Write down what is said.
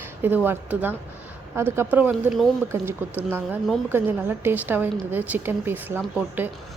இது ஒர்த்து தான். அதுக்கப்புறம் வந்து நோம்பு கஞ்சி கொடுத்துருந்தாங்க. நோம்பு கஞ்சி நல்லா டேஸ்ட்டாகவே இருந்தது, சிக்கன் பீஸ்லாம் போட்டு.